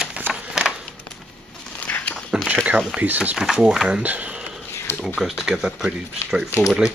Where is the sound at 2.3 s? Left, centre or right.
Centre.